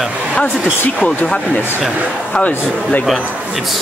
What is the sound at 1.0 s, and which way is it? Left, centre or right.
Speech, left.